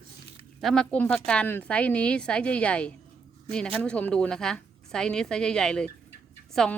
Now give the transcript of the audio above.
แล้วมากุมภกรรณไซส์นี้ไซส์ใหญ่ๆ นี่นะคะท่านผู้ชมดูนะคะ ไซส์นี้ไซส์ใหญ่ๆเลย